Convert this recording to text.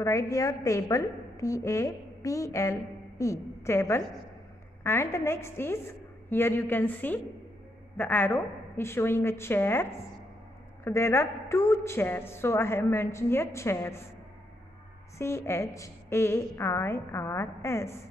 Write here table, T-A-B-L-E, table. And the next is, here you can see the arrow is showing a chair. So there are two chairs. So I have mentioned here chairs, C-H-A-I-R-S.